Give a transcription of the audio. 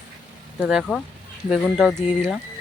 তো দেখো বেগুনটাও দিয়ে দিলাম।